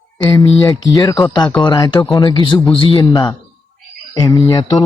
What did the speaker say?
এ মিয়া কিয়ের কথা কর, আঁই তো কোনো কিছু বুঝিয়ের না। এ মিয়া তো।